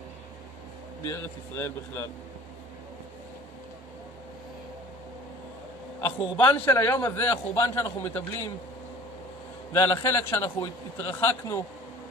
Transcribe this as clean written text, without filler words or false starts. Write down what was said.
בארץ ישראל בכלל. החורבן של היום הזה, החורבן שאנחנו מתאבלים, ועל החלק שאנחנו התרחקנו.